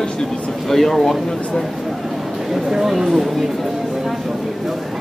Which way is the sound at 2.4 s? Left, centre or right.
Centre.